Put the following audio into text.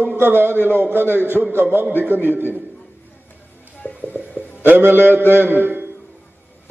Ka ngah ni lo, ka neih chhun ka hmang dik a ni a ti. MLA ten.